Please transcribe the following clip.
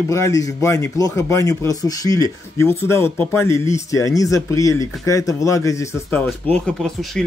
Брались в бане, плохо баню просушили. И вот сюда вот попали листья, они запрели, какая-то влага здесь осталась, плохо просушили.